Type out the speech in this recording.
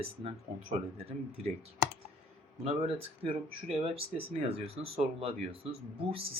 Sitesinden kontrol ederim direkt. Buna böyle tıklıyorum. Şuraya web sitesini yazıyorsunuz. Sorgula diyorsunuz. Bu